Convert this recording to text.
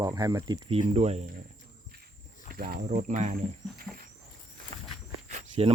บอกให้มาติดฟิล์มด้วย สาวรถมาเนี่ย เสียน้ำ